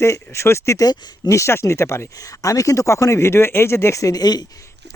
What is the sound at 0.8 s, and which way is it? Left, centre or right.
Speech, left.